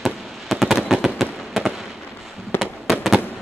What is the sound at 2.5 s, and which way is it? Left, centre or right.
Fireworks, left.